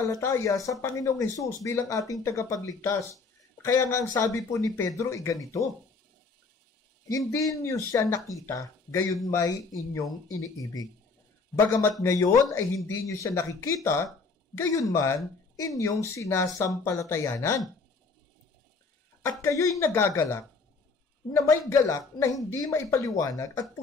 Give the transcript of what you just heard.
Sa Panginoong Hesus bilang ating tagapagligtas. Kaya nga ang sabi po ni Pedro ay ganito, hindi niyo siya nakita, gayon may inyong iniibig. Bagamat ngayon ay hindi niyo siya nakikita, gayon man inyong sinasampalatayanan. At kayo'y nagagalak na may galak na hindi maipaliwanag at